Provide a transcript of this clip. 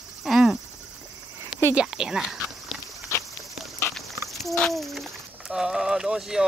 うん。それじゃあやな。あー、どうしよ。